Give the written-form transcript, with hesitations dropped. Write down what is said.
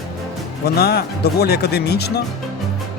Вона доволі академічна.